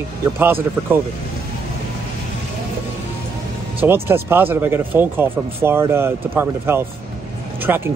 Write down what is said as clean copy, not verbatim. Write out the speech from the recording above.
You're positive for COVID. So once test positive, I get a phone call from Florida Department of Health tracking.